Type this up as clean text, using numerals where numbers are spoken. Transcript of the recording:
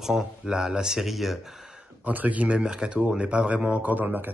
Prend la série entre guillemets mercato. On n'est pas vraiment encore dans le mercato.